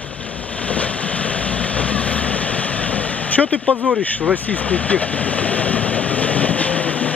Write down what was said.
Че ты позоришь российскую технику?